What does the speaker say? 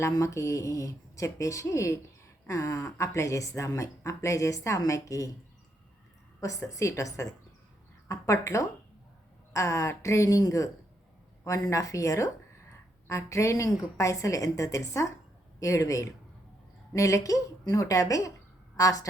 అమ్మకి చెప్పేసి అప్లై చేస్తుంది అమ్మాయి. అప్లై చేస్తే అమ్మాయికి వస్తుంది, సీట్ వస్తుంది. అప్పట్లో training 1.5 year. ఆ ట్రైనింగ్ పైసలు ఎంతో తెలుసా? 7,000. నెలకి 150 హాస్టల్.